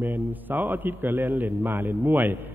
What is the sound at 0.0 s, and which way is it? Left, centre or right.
A man's voice, right.